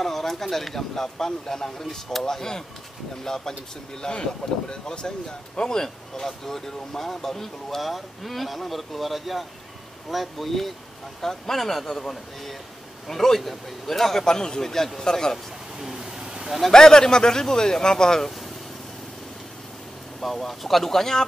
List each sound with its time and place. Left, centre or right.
0.0 s speech: centre
4.1 s speech: left
4.8 s speech: left
7.8 s speech: centre
13.1 s speech: centre
14.2 s speech: left
15.3 s a sound: centre
16.7 s speech: left
20.2 s speech: centre